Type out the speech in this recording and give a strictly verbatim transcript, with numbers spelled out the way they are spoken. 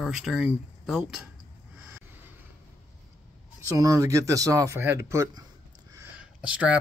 Power steering belt. So in order to get this off, I had to put a strap.